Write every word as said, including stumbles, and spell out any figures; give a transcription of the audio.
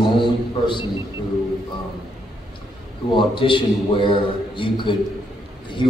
Only person who um, who auditioned where you could, he.